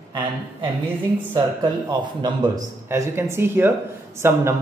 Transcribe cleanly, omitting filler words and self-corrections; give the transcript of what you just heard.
An amazing circle of numbers. As you can see here, some numbers.